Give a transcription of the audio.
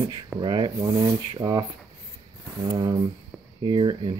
Right, 1 inch off here and